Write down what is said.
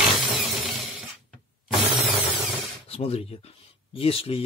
Смотрите, если